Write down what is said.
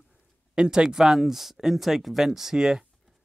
Intake vents here.